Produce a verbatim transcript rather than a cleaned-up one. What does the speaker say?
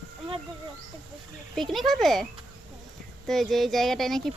আমাদের একটা পিকনিক হবে। তো এই যে এই জায়গাটায় নাকি।